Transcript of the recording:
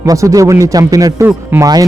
వసుదేవుణ్ణి చంపినట్టు మాయ.